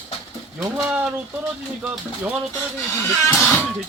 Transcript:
영하로 떨어지니까, 영하로 떨어지는 게 지금 며칠.